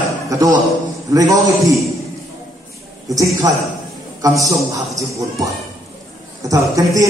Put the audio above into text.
Ka dor. Hynrei nga ong ïa phi, ka jingkhlaiñ kam shong ha ka jingbun paid. Kata ka kyntien.